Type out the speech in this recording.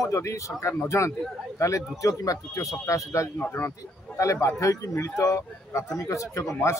ଯଦି ସରକାର ନ ଜଣାନ୍ତି, ତାହେଲେ ଦ୍ୱିତୀୟ କିମ୍ବା ତୃତୀୟ ସପ୍ତାହ ସୁଦ୍ଧା ଯଦି ନ ଜଣାନ୍ତି, ତାହେଲେ ବାଧ୍ୟ ହୋଇକି ମିଳିତ ପ୍ରାଥମିକ ଶିକ୍ଷକ ମହାସଂଘ।